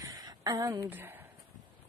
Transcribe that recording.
And.